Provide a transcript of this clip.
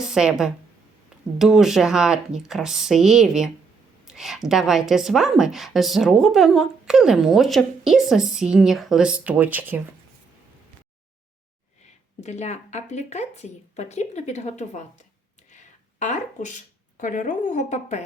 Себе. Дуже гарні, красиві. Давайте з вами зробимо килимочок із осінніх листочків. Для аплікації потрібно підготувати аркуш кольорового паперу.